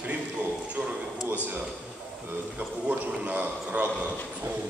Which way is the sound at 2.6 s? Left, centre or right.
Right.